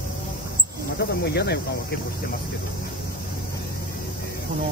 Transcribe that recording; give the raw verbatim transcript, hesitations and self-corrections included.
まあ、ただもう嫌な予感は結構してますけど。この。